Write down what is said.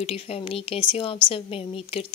Beauty family, कैसे हो आप सब? मैं उम्मीद करती